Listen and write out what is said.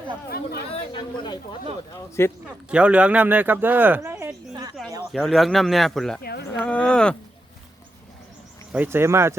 สิทธิ์เขียวเหลืองน้ำเนี่ยครับเด้อ เขียวเหลืองน้ำเนี่ยพุ่นละเออ ไปเสมา